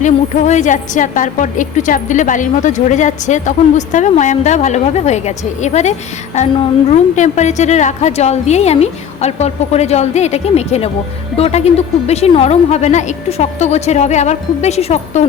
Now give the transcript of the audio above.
মুঠো হয়ে যাচ্ছে আর তারপর একটু চাপ দিলে বালির মতো ঝরে যাচ্ছে, তখন বুঝতে হবে ময়াম দেওয়া ভালোভাবে হয়ে গেছে। এবারে রুম টেম্পারেচারে রাখা জল দিয়েই আমি অল্প অল্প করে জল দিয়ে এটাকে মেখে নেব। ডোটা কিন্তু খুব বেশি নরম হবে না, একটু শক্ত গোছের হবে, আবার খুব বেশি শক্ত।